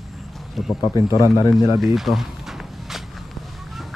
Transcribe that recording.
So papapinturan na rin nila dito.